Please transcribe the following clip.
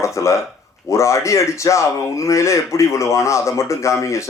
படத்தில் ஒரு அடி அடித்தா அவன் உண்மையிலே எப்படி விழுவானோ அதை மட்டும் காமிங்க.